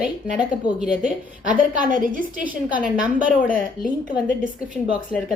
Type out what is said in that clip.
நடக்க போகிறது. அதற்கான ரெஜிஸ்ட்ரேஷனுக்கான நம்பரோட லிங்க் வந்து டிஸ்கிரிப்ஷன் பாக்ஸில் இருக்க.